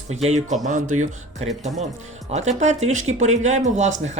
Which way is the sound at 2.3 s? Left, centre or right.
Right.